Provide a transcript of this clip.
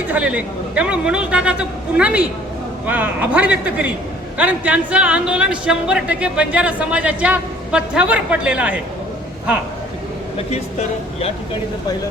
झालेले. त्यामुळे मनोज दादाचं पुन्हा मी आभार व्यक्त करीन, कारण त्यांचं आंदोलन 100% बंजारा समाजाच्या पथ्यावर पडलेलं आहे. हा. नक्कीच. तर या ठिकाणी जर पाहिलं.